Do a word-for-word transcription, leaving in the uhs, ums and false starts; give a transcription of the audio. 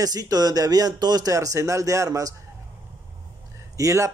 Sitio donde habían todo este arsenal de armas, y es la